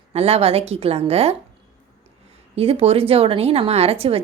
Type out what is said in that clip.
நல்லா வதக்கிக்கலாங்க. இது பொரிஞ்ச உடனே நம்ம அரைச்சி.